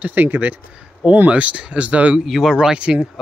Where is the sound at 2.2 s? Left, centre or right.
Centre.